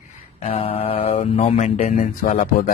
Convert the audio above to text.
No maintenance वाला पौधा।